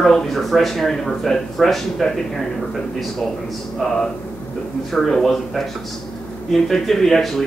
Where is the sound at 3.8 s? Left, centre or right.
Centre.